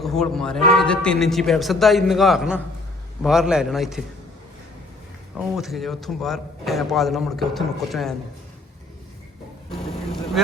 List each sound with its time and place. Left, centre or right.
0.0 s a man's voice: centre
5.4 s a man's voice: centre
9.7 s speech: left
10.4 s a man's voice: centre